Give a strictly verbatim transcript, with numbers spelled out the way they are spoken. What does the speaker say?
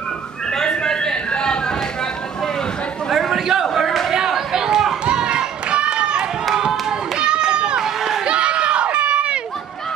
First person, go, go ahead, grab the Everybody go! Everybody out! Go! Go!